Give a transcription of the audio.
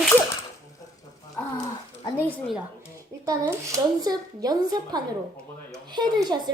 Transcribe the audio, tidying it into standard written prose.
아, 안 되겠습니다. 일단은 연습판으로 헤드샷을.